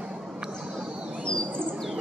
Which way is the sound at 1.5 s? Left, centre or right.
Right.